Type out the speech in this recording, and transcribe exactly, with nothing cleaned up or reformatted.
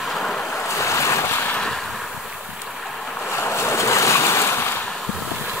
(no speech)